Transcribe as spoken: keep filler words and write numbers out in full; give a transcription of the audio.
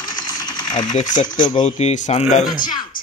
आप देख सकते हो बहुत ही शानदार।